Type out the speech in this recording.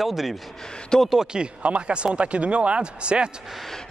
O drible. Então eu tô aqui, a marcação tá aqui do meu lado, certo?